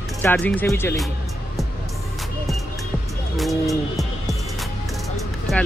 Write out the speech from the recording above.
Charging से भी चलेगी। ओ क्या।